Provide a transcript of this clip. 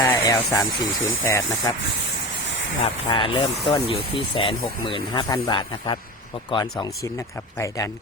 L3408 นะครับ ราคาเริ่มต้นอยู่ที่165,000 บาทนะครับอุปกรณ์ 2 ชิ้นนะครับ ไฟดัน